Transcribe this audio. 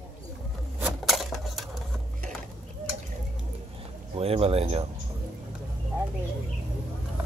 Webale nnyo.